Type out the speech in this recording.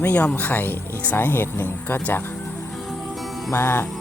ไม่ยอมไข่อีกสาเหตุหนึ่งก็จาก มา